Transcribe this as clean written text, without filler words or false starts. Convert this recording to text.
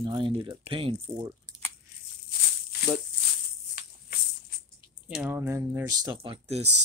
I ended up paying for it. But, you know, and then there's stuff like this.